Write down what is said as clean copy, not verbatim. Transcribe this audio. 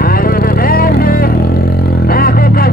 Kali ini Dendi lakukan.